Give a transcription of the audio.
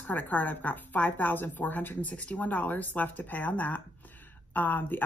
Credit card, I've got $5,461 left to pay on that. The